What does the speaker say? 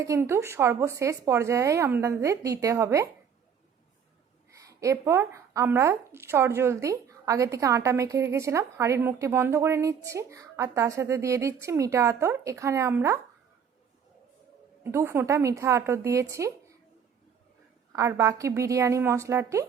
কিন্তু সর্বশেষ পর্যায়ে আপনাদের দিতে হবে। এরপর আমরা চটজলদি আগে থেকে আটা মেখে রেখেছিলাম, হাঁড়ির মুখটি বন্ধ করে নিচ্ছি আর তার সাথে দিয়ে দিচ্ছি মিঠা আতর। এখানে আমরা 2 ফোঁটা মিঠা আতর দিয়েছি আর বাকি বিরিয়ানি মশলাটি।